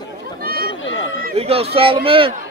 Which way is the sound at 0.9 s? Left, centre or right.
Left.